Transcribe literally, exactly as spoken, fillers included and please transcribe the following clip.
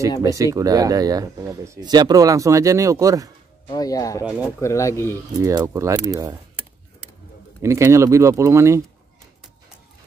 Basic, basic udah ya, ada ya. Punya basic. Siap bro, langsung aja nih ukur. Oh ya, Ukurannya. Ukur lagi. Iya, ukur lagi lah. Ini kayaknya lebih dua puluh mah nih.